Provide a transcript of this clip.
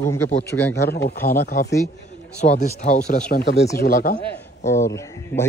घूम के पहुंच चुके हैं घर और खाना काफ़ी स्वादिष्ट था उस रेस्टोरेंट का, देसी चूल्हा का। और भाई।